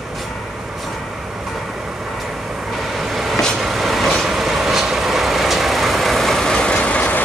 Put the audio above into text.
(no speech)